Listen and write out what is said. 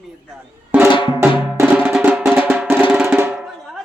ಇದ್ದಾನೆ.